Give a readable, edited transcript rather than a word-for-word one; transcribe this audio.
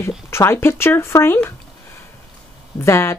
Tripicture frame that